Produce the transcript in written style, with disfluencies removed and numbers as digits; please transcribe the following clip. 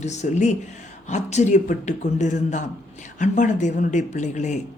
சொல்லி ஆச்சரியப்பட்டு கொண்டிருந்தான். அன்பான தேவனுடைய பிள்ளைகளே,